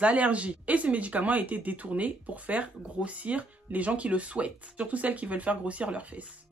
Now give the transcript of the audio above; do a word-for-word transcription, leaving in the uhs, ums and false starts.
allergies. Et ce médicament a été détourné pour faire grossir les gens qui le souhaitent, surtout celles qui veulent faire grossir leurs fesses.